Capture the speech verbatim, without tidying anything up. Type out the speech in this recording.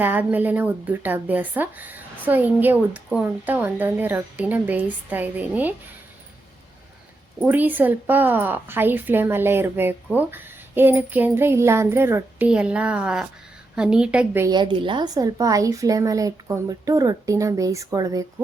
ಆದಮೇಲೆ ಉದ್ಬಿಟ್ಟು ಅಭ್ಯಾಸ. ಸೊ ಹಿಂಗೆ ಉದ್ಕೊಂತ ಒಂದೊಂದೇ ರೊಟ್ಟಿನ ಬೇಯಿಸ್ತಾ ಇದ್ದೀನಿ. ಉರಿ ಸ್ವಲ್ಪ ಹೈ ಫ್ಲೇಮಲ್ಲೇ ಇರಬೇಕು. ಏನಕ್ಕೆ ಅಂದರೆ, ಇಲ್ಲ ಅಂದರೆ ರೊಟ್ಟಿ ಎಲ್ಲ ನೀಟಾಗಿ ಬೇಯೋದಿಲ್ಲ. ಸ್ವಲ್ಪ ಹೈ ಫ್ಲೇಮಲ್ಲೇ ಇಟ್ಕೊಂಡ್ಬಿಟ್ಟು ರೊಟ್ಟಿನ ಬೇಯಿಸ್ಕೊಳ್ಬೇಕು.